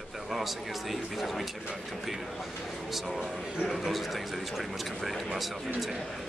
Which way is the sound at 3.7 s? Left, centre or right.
Centre.